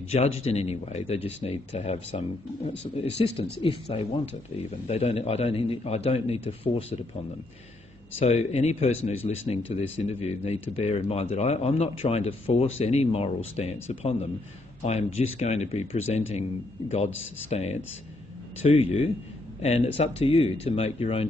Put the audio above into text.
Judged in any way. They just need to have some assistance if they want it even. I don't need to force it upon them. So any person who's listening to this interview need to bear in mind that I'm not trying to force any moral stance upon them. I am just going to be presenting God's stance to you, and it's up to you to make your own